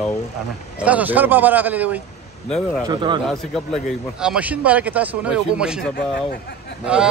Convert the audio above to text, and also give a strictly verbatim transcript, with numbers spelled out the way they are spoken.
تاسو سر بابا راغلی دی وای؟ نه راغلی، داسې ګپ لګوي. ماشین باره کې تاسو نه یو ماشین سبا.